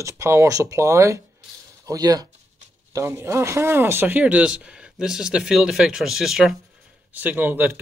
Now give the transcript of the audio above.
Power supply. Oh yeah, down. Aha, so here it is. This is the field effect transistor signal that